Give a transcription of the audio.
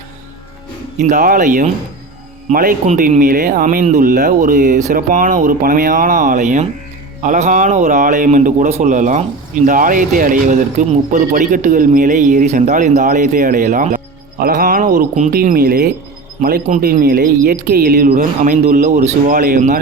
இந்த ஆலயம் மலைக்குன்றின் மேலே அமைந்துள்ள ஒரு சிறப்பான ஒரு பழமையான ஆலயம், அழகான ஒரு ஆலயம் என்று கூட சொல்லலாம். இந்த ஆலயத்தை அடைவதற்கு 30 படிக்கட்டுகள் மேலே ஏறி சென்றால் இந்த ஆலயத்தை அடையலாம். அழகான ஒரு குன்றின் மேலே, மலைக்குன்றின் மேலே இயற்கை எழிலுடன் அமைந்துள்ள ஒரு சிவாலயம்தான்.